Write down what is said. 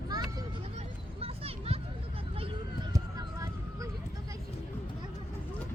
Максим только двоюродная сестра младшая. Только семью. Я захожу.